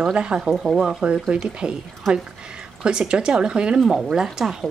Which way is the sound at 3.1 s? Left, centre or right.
Right.